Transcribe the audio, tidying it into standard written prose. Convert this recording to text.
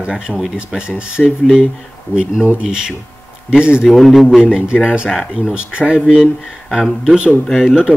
Transaction with this person safely with no issue. This is the only way Nigerians are striving. Those of a lot of